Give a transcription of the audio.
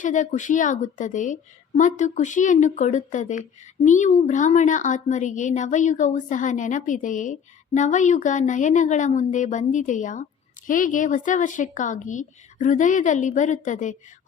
ಖುಷಿಯಾಗುತ್ತದೆ ಮತ್ತು ಖುಷಿಯನ್ನು ಕೊಡುತ್ತದೆ. ನೀವು ಬ್ರಾಹ್ಮಣ ಆತ್ಮರಿಗೆ ನವಯುಗವೂ ಸಹ ನೆನಪಿದೆಯೇ? ನವಯುಗ ನಯನಗಳ ಮುಂದೆ ಬಂದಿದೆಯಾ? ಹೇಗೆ ಹೊಸ ವರ್ಷಕ್ಕಾಗಿ ಹೃದಯದಲ್ಲಿ ಬರುತ್ತದೆ.